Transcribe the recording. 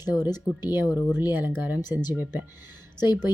ஒரு குட்டியாக ஒரு உருளி அலங்காரம் செஞ்சு வைப்பேன். ஸோ இப்போ.